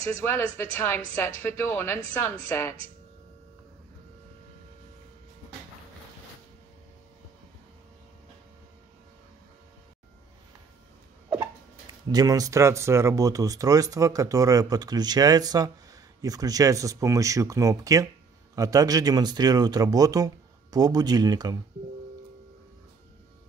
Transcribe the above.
As well as the time set for dawn and sunset. Демонстрация работы устройства, которое подключается и включается с помощью кнопки, а также демонстрирует работу по будильникам.